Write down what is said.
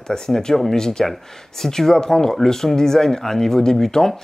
Ta signature musicale. Si tu veux apprendre le sound design à un niveau débutant,